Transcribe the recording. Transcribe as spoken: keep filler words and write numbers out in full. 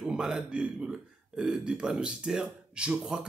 Aux malades drépanocytaires, je crois que